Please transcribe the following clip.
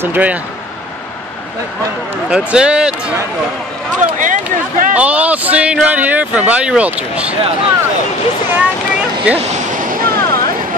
Andrea. That's it. So Andrew's All seen right here from Bayou Realtors. Wow, did you say Andrea? Yeah. Wow.